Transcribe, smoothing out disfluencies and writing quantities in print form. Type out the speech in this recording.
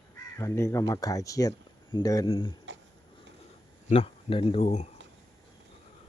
วันนี้ก็มาขายเครียดเดิน เนาะเดินดู